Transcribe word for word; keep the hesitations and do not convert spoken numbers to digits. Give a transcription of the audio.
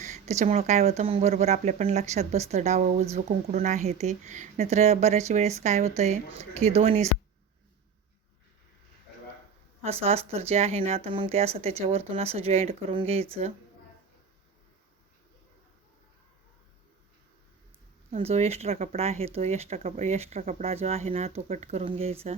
त्याच्यामुळं काय होतं मग बरोबर आपल्या पण लक्षात बसतं डावं उजवं कुंकडून आहे ते. नाहीतर बऱ्याच वेळेस काय होतं आहे की दोन्ही असं अस्तर जे आहे ना, तर मग ते असं त्याच्यावरतून असं जॉईंट करून घ्यायचं. जो एक्स्ट्रा कपडा आहे तो एक्स्ट्रा कप एक्स्ट्रा कपडा जो आहे ना तो कट करून घ्यायचा.